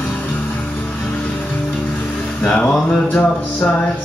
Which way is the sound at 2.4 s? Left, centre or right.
Left.